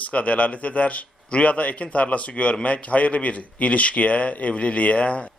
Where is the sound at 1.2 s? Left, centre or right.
Left.